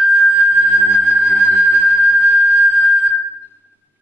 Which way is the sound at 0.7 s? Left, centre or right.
Centre.